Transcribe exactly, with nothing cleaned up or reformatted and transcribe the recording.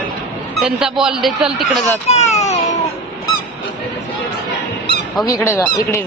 त्यांचा बॉल दे, चल तिकडे जा. हो, इकडे जा, इकडे.